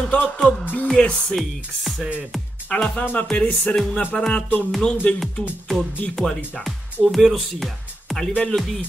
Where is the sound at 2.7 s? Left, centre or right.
Left.